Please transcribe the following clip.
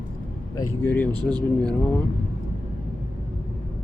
Belki görüyor musunuz bilmiyorum ama.